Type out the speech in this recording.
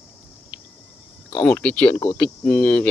Có một cái chuyện cổ tích.